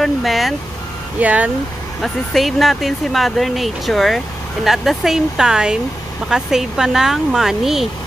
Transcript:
Environment, yan, masisave natin si Mother Nature and at the same time, makasave pa ng money.